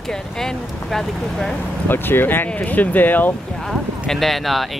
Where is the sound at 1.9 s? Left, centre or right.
Left.